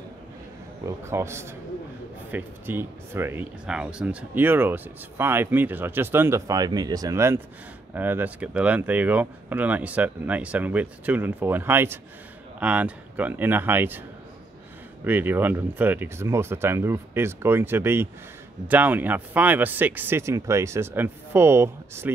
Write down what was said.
Will cost 53,000 euros. It's 5 meters, or just under 5 meters in length. Let's get the length, there you go. 197 width, 204 in height, and got an inner height really of 130, because most of the time the roof is going to be down. You have 5 or 6 sitting places and 4 sleeping.